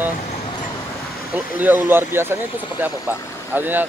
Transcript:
Luar biasanya itu seperti apa, Pak? Artinya